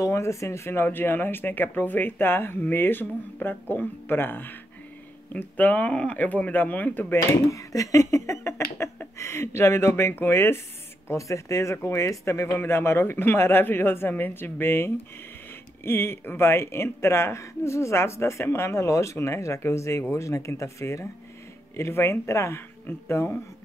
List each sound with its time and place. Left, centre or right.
0.0 s speech: left
7.4 s speech: left